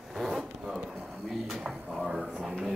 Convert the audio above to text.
We are.